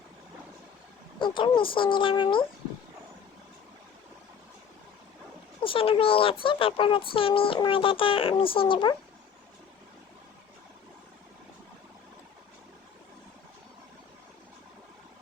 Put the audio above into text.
এই তো মিশিয়ে নিলাম আমি, মিশানো হয়ে গেছে। তারপর হচ্ছে আমি ময়দাটা মিশিয়ে নেব।